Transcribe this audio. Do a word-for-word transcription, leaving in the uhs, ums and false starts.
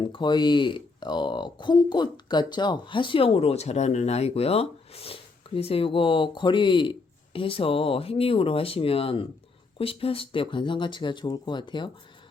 거의 어, 콩꽃 같죠? 하수형으로 자라는 아이고요. 그래서 이거 거리해서 행잉으로 하시면 꽃이 폈을 때 관상 가치가 좋을 것 같아요.